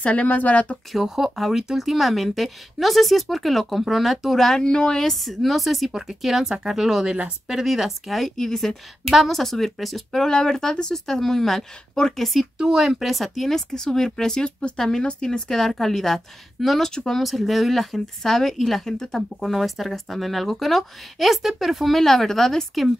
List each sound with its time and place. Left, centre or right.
0.0 s speech: left
1.0 s speech: centre
4.4 s speech: centre
4.6 s speech: left
5.1 s speech: centre
8.4 s speech: centre
10.3 s speech: centre
12.5 s speech: centre
12.8 s speech: centre
14.4 s speech: left
17.3 s speech: centre